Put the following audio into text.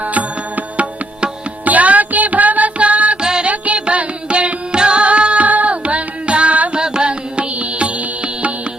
ಯಾಕೆ ಭವಸಾಗರಕ್ಕೆ ಬಂದಣ್ಣೋ ಬಂದಾವ ಬಂದಿ.